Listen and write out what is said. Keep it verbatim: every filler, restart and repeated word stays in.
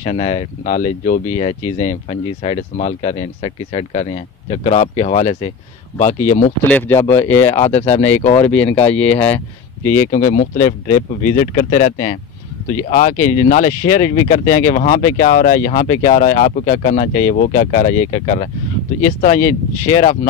है, नॉलेज जो भी है, चीज़ें फंजीसाइड इस्तेमाल कर रहे हैं, इंसेक्टिसाइड कर रहे हैं या क्रॉप के हवाले से। बाकी ये मुख्तलिफ जब ये आतिफ साहब ने एक और भी इनका ये है कि ये क्योंकि मुख्तलिफ ड्रिप विज़िट करते रहते हैं, तो ये आके नॉलेज शेयर भी करते हैं कि वहाँ पे क्या हो रहा है, यहाँ पे क्या हो रहा है, आपको क्या करना चाहिए, वो क्या कर रहा है, ये क्या कर रहा है। तो इस तरह ये शेयर ऑफ।